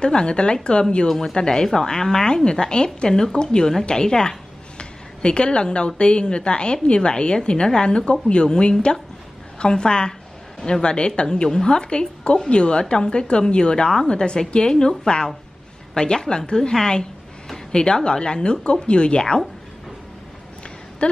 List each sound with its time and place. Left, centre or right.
0.0 s a woman's voice: left
1.0 s speech: centre
1.3 s a woman's voice: left
4.7 s a woman's voice: left
17.7 s a woman's voice: left
21.0 s a sound: left